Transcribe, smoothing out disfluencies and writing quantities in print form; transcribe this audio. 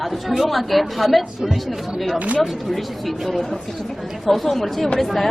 아주 조용하게 밤에 돌리시는 거 전혀 염려 없이 돌리실 수 있도록 그렇게 좀 저소음으로 채용을 했어요.